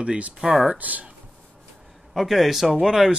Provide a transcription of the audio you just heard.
These parts. Okay, so what I was